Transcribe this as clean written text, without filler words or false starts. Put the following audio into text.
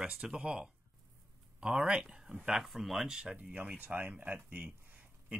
Rest of the hall. All right, I'm back from lunch. Had a yummy time at the